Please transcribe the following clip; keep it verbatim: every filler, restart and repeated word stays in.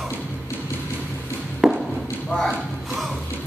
Five.